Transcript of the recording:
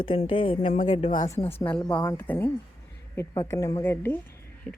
తింటే నిమ్మగడ్డి వాసన స్మెల్ బాగుంటుందని ఇటు పక్క నిమ్మగడ్డి, ఇటు.